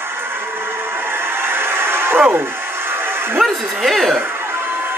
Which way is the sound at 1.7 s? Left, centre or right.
Right.